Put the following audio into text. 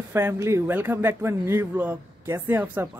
Family, welcome back to my new vlog. कैसे हैं आप सब?